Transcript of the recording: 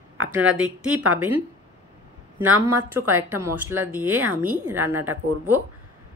আপনারা দেখতেই পাবেন নামমাত্র কয়েকটা মশলা দিয়ে আমি রান্নাটা করব।